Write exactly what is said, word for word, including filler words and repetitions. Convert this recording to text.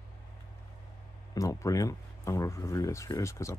Not brilliant. I'm going to review this because I